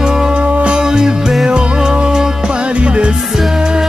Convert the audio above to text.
Hoy veo palidecer.